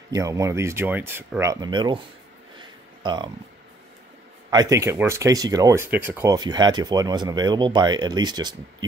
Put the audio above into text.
You know, one of these joints or out in the middle. I think at worst case, you could always fix a coil if you had to, if one wasn't available, by at least just, you